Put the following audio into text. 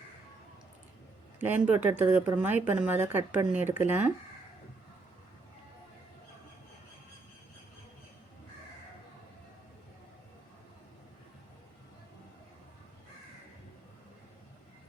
Line போட்டு எடுத்ததுக்கப்புறமா இப்போ நம்ம அதை கட் பண்ணி எடுக்கலாம்.